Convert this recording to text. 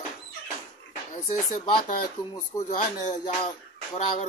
ऐसे ऐसे बात है, तुम उसको जो है ना, या थोड़ा अगर।